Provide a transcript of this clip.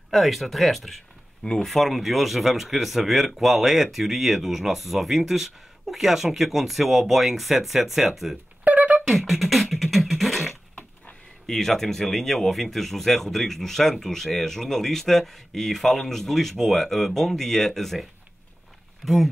A extraterrestres. No fórum de hoje vamos querer saber qual é a teoria dos nossos ouvintes, o que acham que aconteceu ao Boeing 777. E já temos em linha o ouvinte José Rodrigues dos Santos, é jornalista e fala-nos de Lisboa. Bom dia, Zé. Bom.